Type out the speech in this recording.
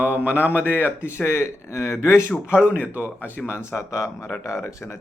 मनामध्ये अतिशय द्वेष उफाळून येतो, अशी माणसं आता मराठा आरक्षणाच्या.